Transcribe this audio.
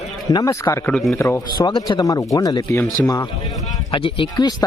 નમસ્કાર ખેડૂત મિત્રો, સ્વાગત છે તમારું ગોંડલ એપીએમસીમાં. આજે 21.